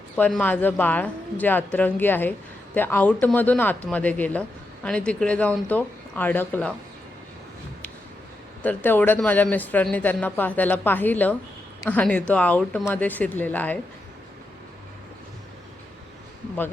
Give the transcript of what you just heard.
पण माझं बाळ जे अतरंगी आहे ते आऊटमधून आतमध्ये गेलं आणि तिकडे जाऊन तो अडकला. तर तेवढ्यात माझ्या मिस्टरांनी त्याला पाहिलं आणि तो आऊटमध्ये शिरलेला आहे. बघा.